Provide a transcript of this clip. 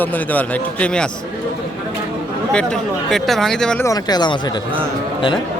যত্ন নিতে পারে না, একটু কমে আছে। পেটটা ভাঙিতে পারলে তো অনেক টাকা দাম আছে এটা, তাই না?